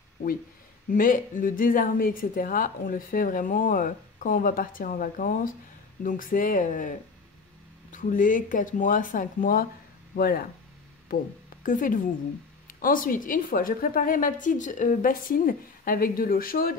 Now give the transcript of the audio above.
Oui. Mais le désarmer, etc., on le fait vraiment quand on va partir en vacances. Donc c'est tous les 4 mois, 5 mois, voilà. Bon, que faites-vous, vous? Ensuite, une fois, je préparais ma petite bassine avec de l'eau chaude.